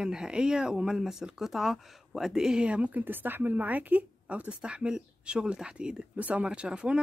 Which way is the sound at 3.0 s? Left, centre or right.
Right.